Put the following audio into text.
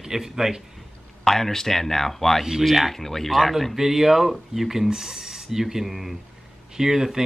If like, I understand now why he was acting the way he was acting. On the video, you can hear the thing.